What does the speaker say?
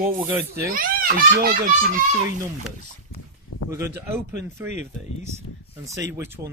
What we're going to do is you're going to give me three numbers. We're going to open three of these and see which one.